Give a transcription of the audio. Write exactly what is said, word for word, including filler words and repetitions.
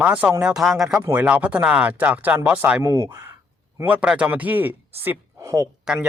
มาส่องแนวทางกันครับหวยลาวพัฒนาจากจานบอสสายมู งวดประจำวันที่ สิบหก กันยา